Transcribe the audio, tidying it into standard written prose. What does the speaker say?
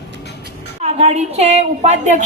आघाडीचे उपाध्यक्ष.